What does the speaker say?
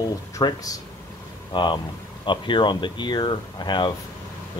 Tricks. Up here on the ear, I have